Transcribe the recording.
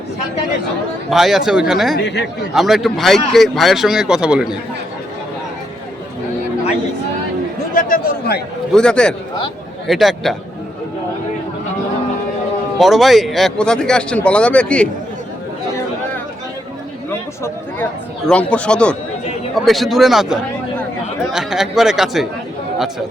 ভাই আছে ওইখানে, আমরা একটু ভাইয়ের সঙ্গে কথা বলে নিই। দুই দাঁতের এটা একটা। বড় ভাই, কোথা থেকে আসছেন বলা যাবে কি? রংপুর সদর। বেশি দূরে না তো, একবারে কাছে। আচ্ছা।